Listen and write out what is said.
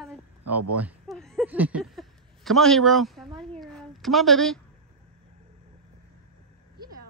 Oh boy. Come on, Hero. Come on, Hero. Come on, baby. You know.